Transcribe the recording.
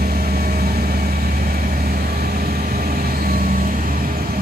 (no speech)